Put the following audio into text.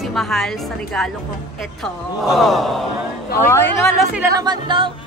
Si Mahal sa regalo kong ito. Oh, yun naman daw sila naman daw.